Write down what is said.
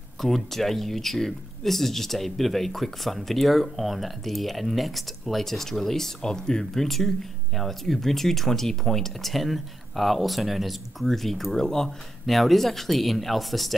Good day, YouTube. This is just a bit of a quick fun video on the next latest release of Ubuntu. Now it's Ubuntu 20.10, also known as Groovy Gorilla. Now it is actually in alpha state.